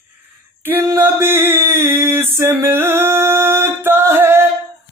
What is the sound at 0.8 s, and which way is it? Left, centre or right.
Mantra, right.